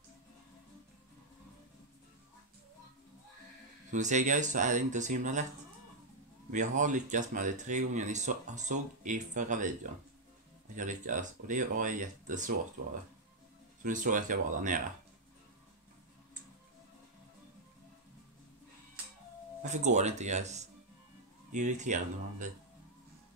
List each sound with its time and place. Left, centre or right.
3.9 s speech: centre
6.8 s speech: right
10.8 s speech: right
13.8 s speech: right
19.6 s speech: centre